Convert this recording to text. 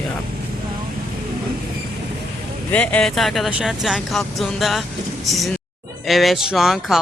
Ve evet arkadaşlar, tren kalktığında sizin, evet, şu an kalktı.